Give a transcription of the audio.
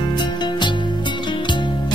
(no speech)